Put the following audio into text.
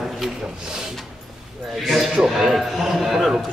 超早い。これは。